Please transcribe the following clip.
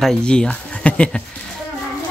Cái gì á?